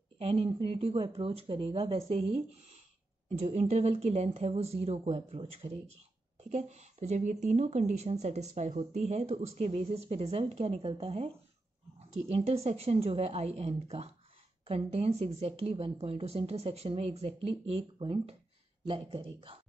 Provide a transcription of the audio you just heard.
N infinity को approach करेगा वैसे ही जो इंटरवल की लेंथ है वो ज़ीरो को अप्रोच करेगी। ठीक है, तो जब ये तीनों कंडीशन सेटिस्फाई होती है तो उसके बेसिस पे रिजल्ट क्या निकलता है कि इंटरसेक्शन जो है I N का contains exactly one point, उस इंटरसेक्शन में एग्जैक्टली एक पॉइंट लाई करेगा।